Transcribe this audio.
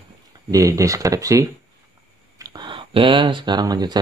di deskripsi. Oke, sekarang lanjut.